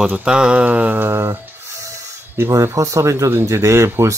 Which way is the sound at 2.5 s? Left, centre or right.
Right.